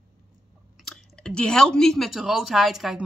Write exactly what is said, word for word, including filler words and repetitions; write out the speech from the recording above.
Die helpt niet met de roodheid. Kijk.